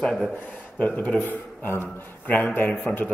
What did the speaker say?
The bit of ground there in front of the